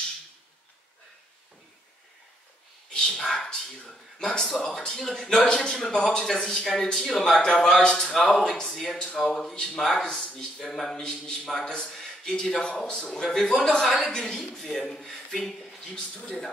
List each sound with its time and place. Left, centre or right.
2.9 s a man's voice: centre
10.0 s speech: left
10.6 s a man's voice: centre